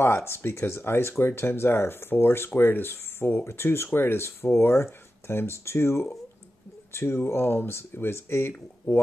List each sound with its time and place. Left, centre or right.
0.0 s speech: left